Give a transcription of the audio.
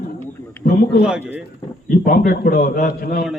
ಪ್ರಮುಖವಾಗಿ ಈ ಪಾಂಪ್ಲೆಟ್ ಕೊಡುವಾಗ ಚುನಾವಣೆ.